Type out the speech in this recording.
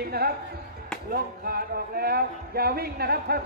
นะครับ ลงขาดออกแล้ว อย่าวิ่งนะครับ